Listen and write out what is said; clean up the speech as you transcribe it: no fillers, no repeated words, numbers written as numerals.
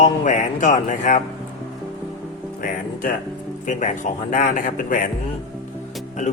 องแหวนก่อนนะครับ แหวนจะเป็นแหวนของ Honda นะครับ เป็นแหวนอลู